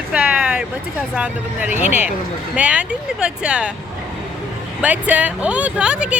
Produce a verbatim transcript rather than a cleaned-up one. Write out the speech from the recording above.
Süper. Batı kazandı bunları yine. Beğendin mi Batı? Batı. Oo, daha da.